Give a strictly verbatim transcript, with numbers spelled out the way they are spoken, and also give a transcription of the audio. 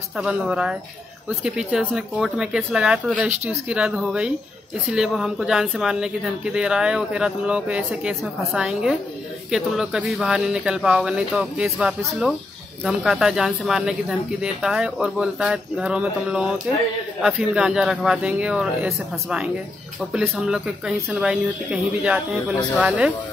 रास्ता बंद हो रहा है। उसके पीछे उसने कोर्ट में केस लगाया तो रजिस्ट्री उसकी रद्द हो गई, इसलिए वो हमको जान से मारने की धमकी दे रहा है। वो कह रहा तुम लोगों को ऐसे केस में फंसाएंगे कि तुम लोग कभी बाहर नहीं निकल पाओगे, नहीं तो केस वापस लो। धमकाता है, जान से मारने की धमकी देता है और बोलता है घरों में तुम लोगों के अफीम गांजा रखवा देंगे और ऐसे फंसवाएंगे। और पुलिस हम लोग के कहीं सुनवाई नहीं होती, कहीं भी जाते हैं पुलिस वाले।